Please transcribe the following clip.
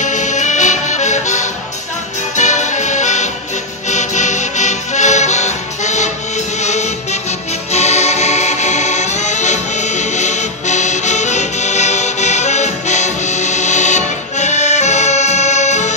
(no speech)